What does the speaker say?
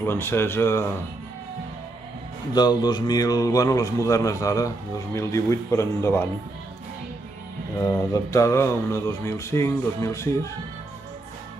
L'encesa del 2000, bueno, les modernes d'ara, 2018 per endavant, adaptada a una 2005, 2006.